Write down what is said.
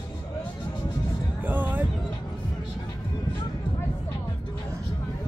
God.